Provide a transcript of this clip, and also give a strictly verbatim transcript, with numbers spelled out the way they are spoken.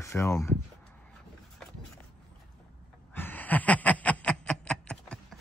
Film.